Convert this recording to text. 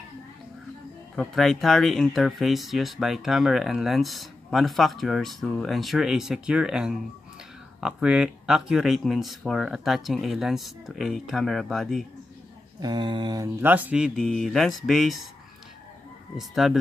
Proprietary interface used by camera and lens manufacturers to ensure a secure and accurate means for attaching a lens to a camera body. And lastly, the lens base.